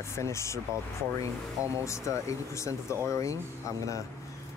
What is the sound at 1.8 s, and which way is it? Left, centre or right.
Speech, left.